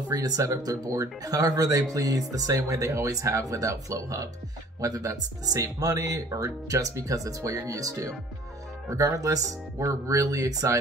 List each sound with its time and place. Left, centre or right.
0.1 s speech: right
5.6 s speech: right